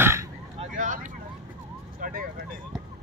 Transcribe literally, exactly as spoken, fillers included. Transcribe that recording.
आजा, काटेगा काटेगा।